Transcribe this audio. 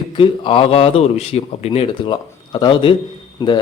ஆகாத ஒரு விஷயம் அப்படின்னு எடுத்துக்கலாம். அதாவது இந்த